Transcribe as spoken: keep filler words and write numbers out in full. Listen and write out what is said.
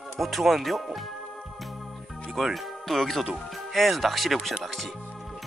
어, 들어가는데요? 어? 이걸 또 여기서도 해외에서 낚시를 해봅시다. 낚시.